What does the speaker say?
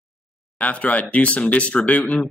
After I do some distributing.